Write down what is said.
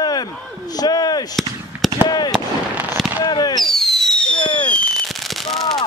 6, 5, 4, 3, 2.